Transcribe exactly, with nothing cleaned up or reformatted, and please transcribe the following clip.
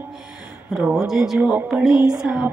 रोज झोपड़ी साफ।